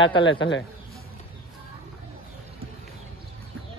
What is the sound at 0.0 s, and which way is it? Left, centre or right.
Speech, centre.